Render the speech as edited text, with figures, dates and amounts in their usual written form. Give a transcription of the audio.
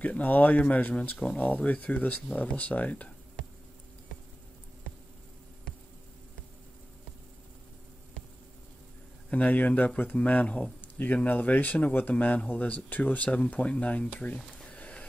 Getting all your measurements going all the way through this level site. And now you end up with a manhole. You get an elevation of what the manhole is at 207.93.